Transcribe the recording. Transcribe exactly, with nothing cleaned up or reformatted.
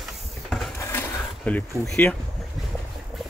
Липухи.